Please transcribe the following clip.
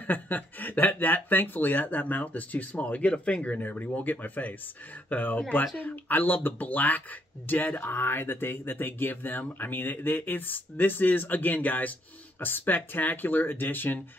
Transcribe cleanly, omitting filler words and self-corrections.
That thankfully that mouth is too small. You get a finger in there, but he won't get my face. So, but I love the black dead eye that they give them. I mean, this is, again, guys, a spectacular addition.